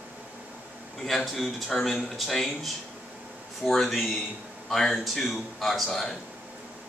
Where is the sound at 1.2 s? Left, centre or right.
Centre.